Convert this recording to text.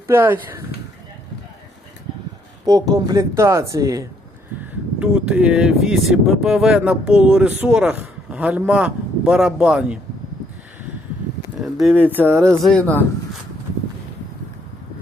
5 по комплектації. Тут 8 БПВ на полуресорах, гальма барабані. Дивіться, резина.